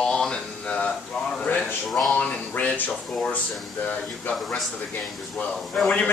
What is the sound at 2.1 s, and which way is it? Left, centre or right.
Speech, left.